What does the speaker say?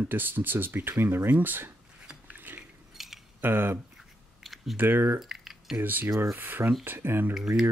Distances between the rings. There is your front and rear.